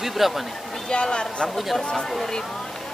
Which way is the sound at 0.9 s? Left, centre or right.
Left.